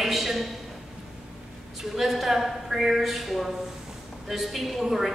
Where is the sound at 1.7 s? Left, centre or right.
Centre.